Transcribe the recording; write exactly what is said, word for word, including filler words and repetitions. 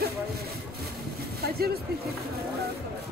Hacer Usta.